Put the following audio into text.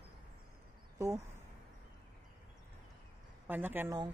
Tuh banyak yang